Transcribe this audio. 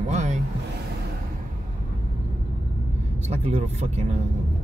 Why? It's like a little fucking.